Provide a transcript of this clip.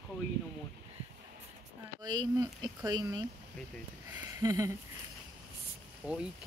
Koi no mori. Koimi, koimi. Ito, ito. O-I.